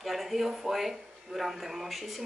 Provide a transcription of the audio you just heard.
Ya les digo, fue durante muchísimo.